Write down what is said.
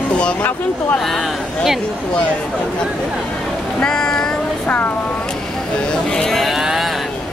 ตัว เอาครึ่งตัวเหรอ ครึ่งตัว หนึ่งสอง เออ